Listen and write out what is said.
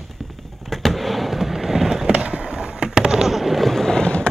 (no speech)